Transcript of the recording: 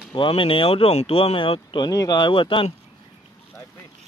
ว่าไม่แนวร่องตัวไม่เอาตัวนี้ก็ไอ้ว่าตั้น